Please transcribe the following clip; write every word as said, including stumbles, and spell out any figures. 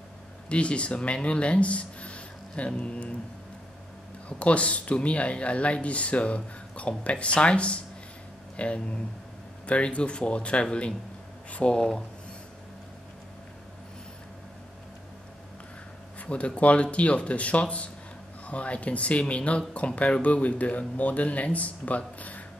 This is a manual lens, and of course to me I, I like this uh, compact size and very good for traveling. For, for the quality of the shots, uh, I can say may not comparable with the modern lens, but